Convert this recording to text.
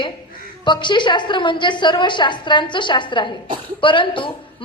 पक्षीशास्त्र म्हणजे सर्व शास्त्रांचं शास्त्र आहे, परंतु.